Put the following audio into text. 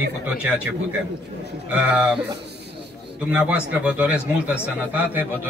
Cu tot ceea ce putem. Dumneavoastră vă doresc multă sănătate, vă doresc.